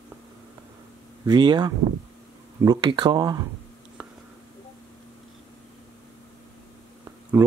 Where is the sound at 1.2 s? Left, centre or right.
Centre.